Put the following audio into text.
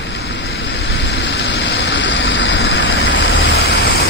(no speech)